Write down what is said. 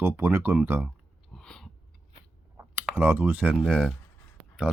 또 보낼 겁니다. 하나, 둘, 셋, 넷.